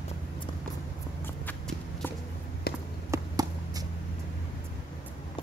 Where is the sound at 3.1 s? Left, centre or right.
Centre.